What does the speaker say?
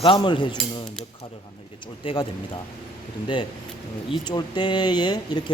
마감을 해주는 역할을 하는 이게 쫄대가 됩니다. 그런데 이 쫄대에 이렇게.